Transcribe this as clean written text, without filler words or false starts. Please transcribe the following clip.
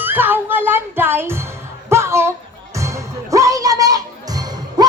Ikaw nga landay, bao, way lami!